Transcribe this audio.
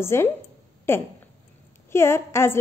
1010. Here as